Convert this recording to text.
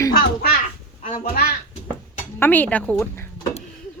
ผ้า ผ้า อันนั้นบ่ละ เอามีดอะขูด